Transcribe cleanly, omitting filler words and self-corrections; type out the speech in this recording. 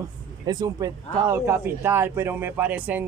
Es un pecado capital, pero me parece.